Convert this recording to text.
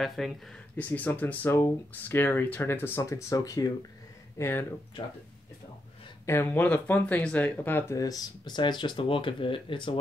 Laughing. You see something so scary turn into something so cute. And, oh, dropped it. It fell. And one of the fun things about this, besides just the look of it, it's a